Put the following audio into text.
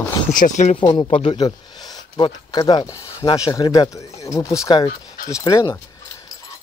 Сейчас телефон упадет. Вот, когда наших ребят выпускают из плена,